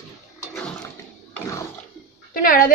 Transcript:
তো নাড়া।